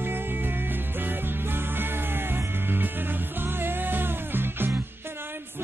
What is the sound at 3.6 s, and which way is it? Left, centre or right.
Music, right.